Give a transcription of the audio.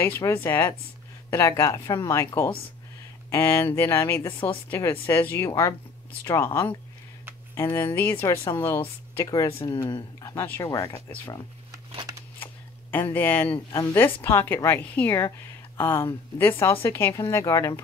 Lace rosettes that I got from Michael's. And then I made this little sticker that says, "You are strong." And then these are some little stickers, and I'm not sure where I got this from. And then on this pocket right here, this also came from the Garden.